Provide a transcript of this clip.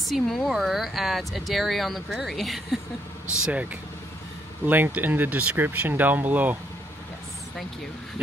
See more at A Dairy on the Prairie. Sick. Linked in the description down below. Yes, thank you.